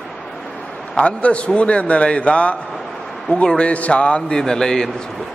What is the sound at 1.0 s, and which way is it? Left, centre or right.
A man's voice, left.